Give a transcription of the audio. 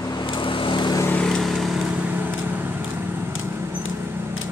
(no speech)